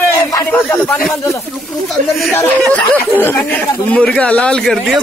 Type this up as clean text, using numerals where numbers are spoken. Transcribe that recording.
मुर्गा लाल कर दिया।